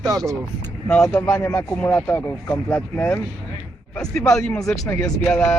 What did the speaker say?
Naładowaniem akumulatorów kompletnym. Festiwali muzycznych jest wiele.